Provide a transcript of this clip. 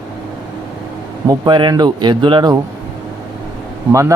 32 ఎద్దులను మంద.